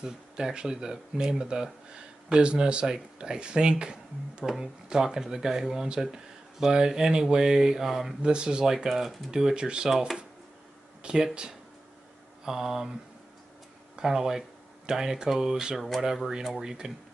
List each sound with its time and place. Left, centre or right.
0.0 s speech: centre
8.2 s speech: centre
8.7 s speech: centre
11.0 s a sound: centre
12.4 s speech: centre
13.9 s speech: centre